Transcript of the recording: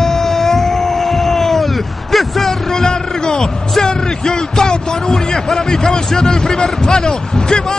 De Cerro Largo, Sergio el Toto Núñez para mí cabeceó en el primer palo. ¡Qué